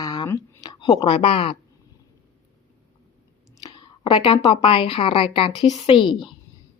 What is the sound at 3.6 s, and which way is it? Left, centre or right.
A woman's voice, centre.